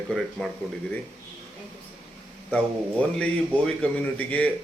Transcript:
Decorate ಮಾಡ್ಕೊಂಡಿದ್ದೀರಿ. Thank you sir. ತಾವು only Bhovi ಕಮ್ಯುನಿಟಿಗೆ.